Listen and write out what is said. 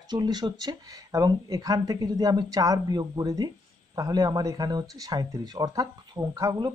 41 হচ্ছে, এবং এখান থেকে যদি আমি 4 বিয়োগ করে দিই তাহলে আমার এখানে হচ্ছে 37। অর্থাৎ সংখ্যাগুলো।